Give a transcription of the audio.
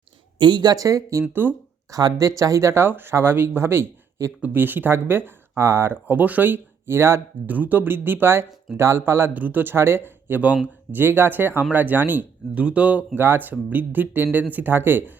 এই গাছে কিন্তু খাদ্যের চাহিদাটাও স্বাভাবিকভাবেই একটু বেশি থাকবে। আর অবশ্যই এরা দ্রুত বৃদ্ধি পায়, ডালপালা দ্রুত ছাড়ে এবং যে গাছে আমরা জানি দ্রুত গাছ বৃদ্ধির টেন্ডেন্সি থাকে,